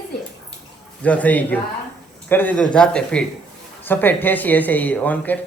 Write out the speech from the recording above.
જો થઈ ગયું, કરી દીધું જાતે ફિટ. સફેદ ઠેસી હશે એ ઓન કર.